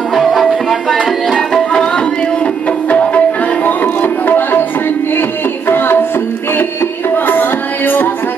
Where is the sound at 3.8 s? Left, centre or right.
Left.